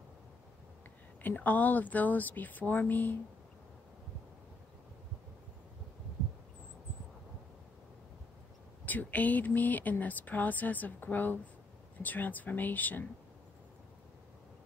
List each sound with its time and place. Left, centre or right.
1.2 s speech: left
8.8 s speech: left